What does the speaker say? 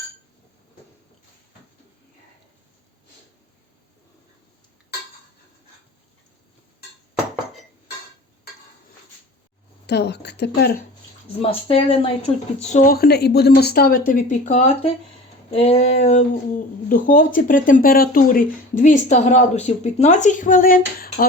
Так, тепер змастили, най чуть підсохне і будемо ставити випікати в духовці при температурі 200 градусів 15 хвилин, а